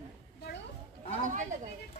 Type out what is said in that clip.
हाँ।